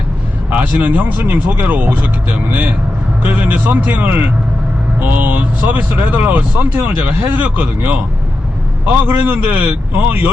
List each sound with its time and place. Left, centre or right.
0.5 s speech: right